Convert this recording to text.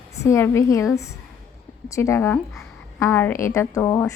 CRB hills Chittagong. আর এটা তো।